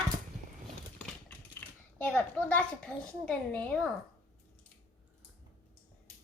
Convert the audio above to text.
얘가 또다시 변신됐네요.